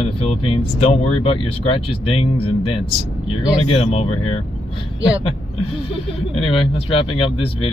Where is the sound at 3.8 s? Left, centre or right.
Left.